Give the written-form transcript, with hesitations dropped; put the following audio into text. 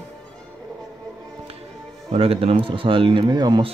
Ahora que tenemos trazada la línea media, vamos